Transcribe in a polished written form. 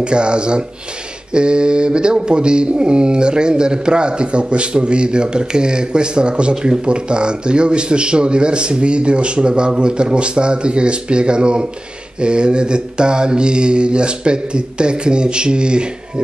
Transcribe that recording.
Casa. Vediamo un po' di rendere pratico questo video, perché questa è la cosa più importante. Io ho visto ci sono diversi video sulle valvole termostatiche che spiegano nei dettagli gli aspetti tecnici.